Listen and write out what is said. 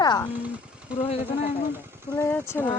পুরো হয়ে গেছে না এখন? তুলে যাচ্ছে না।